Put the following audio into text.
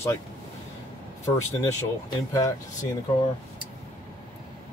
Like first initial impact seeing the car.